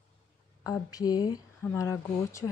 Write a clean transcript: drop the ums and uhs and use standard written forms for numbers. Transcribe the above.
अब ये हमारा गोश्त जो।